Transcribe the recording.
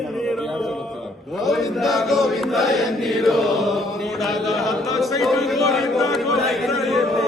Govinda Govinda ಎನ್ನಿರೋ. ಮೂಡಾದ 14 site Govinda Govinda.